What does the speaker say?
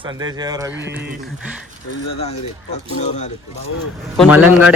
संदेश, रवी. Malangad.